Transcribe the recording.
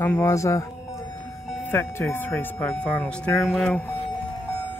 Sun visor, factory 3-spoke vinyl steering wheel.